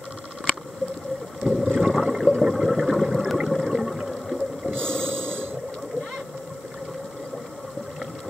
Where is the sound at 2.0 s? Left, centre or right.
Centre.